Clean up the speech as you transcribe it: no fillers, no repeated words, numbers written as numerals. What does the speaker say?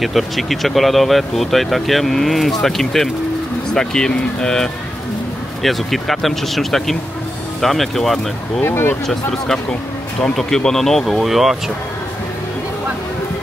Takie torciki czekoladowe, tutaj takie, z takim tym, z takim, Jezu, KitKatem czy z czymś takim. Tam jakie ładne, kurczę, z truskawką. Tam takie bananowe, ojacie.